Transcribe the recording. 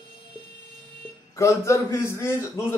Culture fisheries, दूसरा।